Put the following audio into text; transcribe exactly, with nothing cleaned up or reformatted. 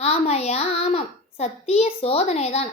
ஆமாய்யா ஆமாம், சத்திய சோதனைதான்.